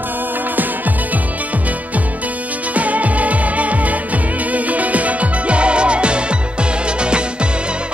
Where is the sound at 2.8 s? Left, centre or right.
Right.